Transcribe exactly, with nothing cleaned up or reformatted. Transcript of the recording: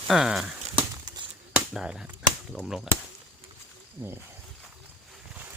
อ่า ได้แล้วล้มลงแล้ว นี่